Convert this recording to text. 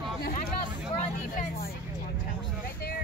Back up. We're on defense. Right there.